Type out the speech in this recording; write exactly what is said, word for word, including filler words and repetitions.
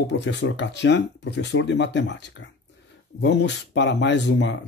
O professor Catian, professor de matemática. Vamos para mais uma.